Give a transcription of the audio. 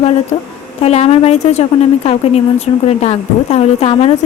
বলো তো? তাহলে আমার বাড়িতেও যখন আমি কাউকে নিমন্ত্রণ করে ডাকবো, তাহলে তো আমারও তো।